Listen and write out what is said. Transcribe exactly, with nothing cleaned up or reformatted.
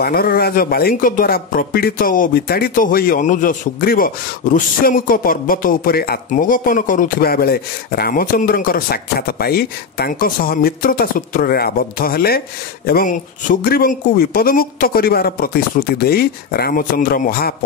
ବାନରରାଜ ବାଳୀଙ୍କ ଦ୍ୱାରା ପ୍ରପୀଡ଼ିତ ଓ ବିତାଡ଼ିତ ହୋଇ ଅନୁଜ ସୁଗ୍ରୀବ ଋଷ୍ୟମୁଖ ପର୍ବତ ଉପରେ ଆତ୍ମଗୋପନ କରୁଥିବା ବେଳେ ରାମଚନ୍ଦ୍ରଙ୍କର ସାକ୍ଷାତ ପାଇ ତାଙ୍କ ସହ ମିତ୍ରତା ସୂତ୍ରରେ ଆବଦ୍ଧ ହେଲେ ଏବଂ ସୁଗ୍ରୀବଙ୍କୁ ବିପଦମୁକ୍ତ କରିବାର ପ୍ରତିଶ୍ରୁତି ଦେଇ ରାମଚନ୍ଦ୍ର ମହା।